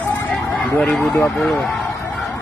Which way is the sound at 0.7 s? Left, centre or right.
Centre.